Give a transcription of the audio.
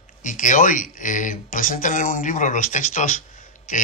Y que hoy presentan en un libro los textos que